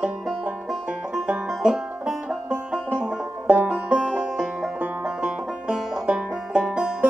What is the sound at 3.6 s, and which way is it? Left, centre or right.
Music, right.